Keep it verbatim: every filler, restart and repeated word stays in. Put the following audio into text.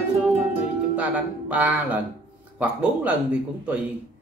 Son, fa, mi. Chúng ta đánh ba lần hoặc bốn lần thì cũng tùy.